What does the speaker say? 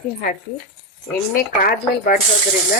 ಹಾಕಿ ಎಣ್ಣೆ ಕಾದ್ಮೇಲೆ ಬಾಡಿಸೋದ್ರಿಂದ.